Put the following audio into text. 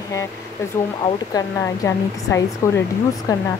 हैं, zoom out करना यानी कि साइज़ को रिड्यूस करना।